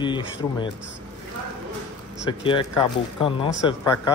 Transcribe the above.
Instrumentos. Isso aqui é cabo Canon, serve para cá.